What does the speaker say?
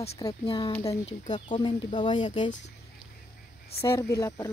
Subscribe-nya dan juga komen di bawah ya guys. Share bila perlu.